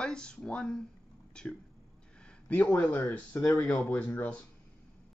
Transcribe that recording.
Twice, 1, 2. The Oilers. So there we go, boys and girls.